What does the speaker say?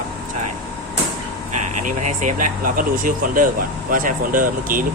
ใช่ อันนี้มันให้เซฟแล้ว เราก็ดูชื่อโฟลเดอร์ก่อนว่าใช่โฟลเดอร์เมื่อกี้หรือ